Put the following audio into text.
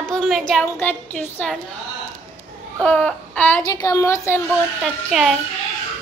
अब मैं जाऊंगा ट्यूशन। और आज का मौसम बहुत अच्छा है।